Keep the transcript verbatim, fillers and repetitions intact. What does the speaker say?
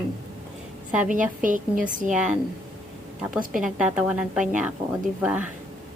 Sabi niya, fake news yan. Tapos pinagtatawanan pa niya ako, o, di ba?